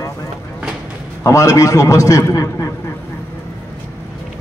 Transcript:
हमारे बीच में उपस्थित।